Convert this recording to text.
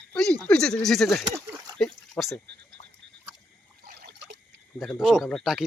ওই ওই যে, এই, পড়ছে। দেখেন দর্শক, আমরা টাকি।